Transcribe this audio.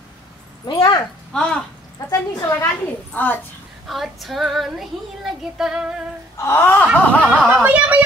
मैया। हाँ। कते नीक से लगा लिए। अच्छा। अच्छा नहीं लगता। आहा। मैया मैया।